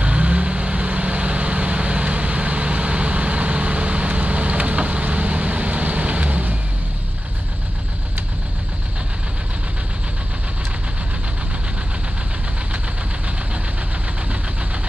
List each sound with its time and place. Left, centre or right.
0.0 s vehicle: right